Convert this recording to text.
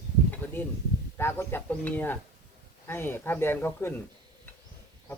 มันก็ดิ้นตาก็จับตัวเมีย ให้ข้ามแดนเขาขึ้น เขา